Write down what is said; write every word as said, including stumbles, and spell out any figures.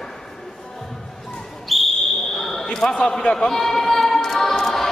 Die Pass auf wieder, komm.